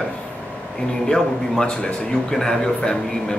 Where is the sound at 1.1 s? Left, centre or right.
Centre.